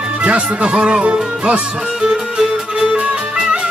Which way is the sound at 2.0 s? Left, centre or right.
Centre.